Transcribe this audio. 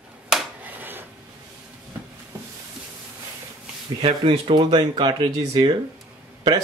We have to install the ink cartridges here. Press